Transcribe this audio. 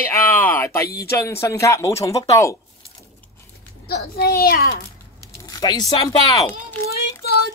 啊，第二張新卡冇重複到。得啊！第三包。唔會再。